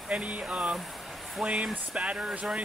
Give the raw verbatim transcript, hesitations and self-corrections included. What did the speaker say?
Any um, flame spatters or anything.